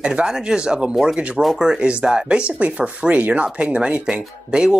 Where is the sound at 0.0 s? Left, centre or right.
Centre.